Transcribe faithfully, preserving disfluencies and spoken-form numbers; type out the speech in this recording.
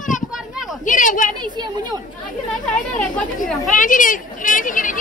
Jire gwa ni sie munyon. Ran ji.